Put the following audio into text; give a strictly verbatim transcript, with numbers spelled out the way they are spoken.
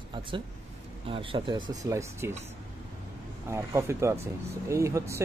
আছে, আর সাথে আছে স্লাইস চিজ, আর কফি তো আছে। এই হচ্ছে।